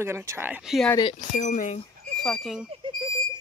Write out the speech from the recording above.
We're gonna try. He had it filming. Fucking.